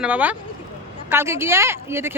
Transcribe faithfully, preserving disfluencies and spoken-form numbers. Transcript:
না বাবা, কালকে গিয়ে ইয়েতে।